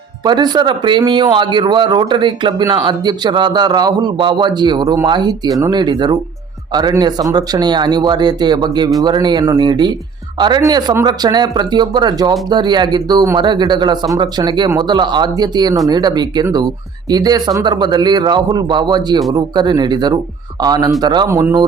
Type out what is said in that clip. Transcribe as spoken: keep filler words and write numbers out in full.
ಪರಿಸರ ಪ್ರೇಮಿಯೂ ಆಗಿರುವ ರೋಟರಿ ಕ್ಲಬ್ಬಿನ ಅಧ್ಯಕ್ಷರಾದ ರಾಹುಲ್ ಬಾವಾಜಿಯವರು ಮಾಹಿತಿಯನ್ನು ನೀಡಿದರು. ಅರಣ್ಯ ಸಂರಕ್ಷಣೆಯ ಅನಿವಾರ್ಯತೆಯ ಬಗ್ಗೆ ವಿವರಣೆಯನ್ನು ನೀಡಿ, ಅರಣ್ಯ ಸಂರಕ್ಷಣೆ ಪ್ರತಿಯೊಬ್ಬರ ಜವಾಬ್ದಾರಿಯಾಗಿದ್ದು, ಮರಗಿಡಗಳ ಸಂರಕ್ಷಣೆಗೆ ಮೊದಲ ಆದ್ಯತೆಯನ್ನು ನೀಡಬೇಕೆಂದು ಇದೇ ಸಂದರ್ಭದಲ್ಲಿ ರಾಹುಲ್ ಬಾವಾಜಿಯವರು ಕರೆ ನೀಡಿದರು. ಆ ನಂತರ ಮುನ್ನೂರು.